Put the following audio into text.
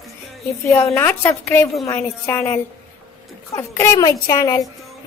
If you have not subscribed to my channel, subscribe my channel.